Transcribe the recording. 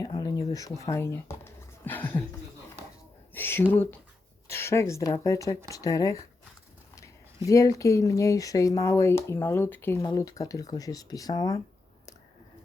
Ale nie wyszło fajnie. Wśród trzech zdrapeczek, czterech, wielkiej, mniejszej, małej i malutkiej, malutka tylko się spisała.